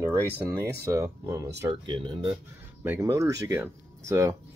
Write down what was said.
Racing these, so I'm gonna start getting into making motors again. So.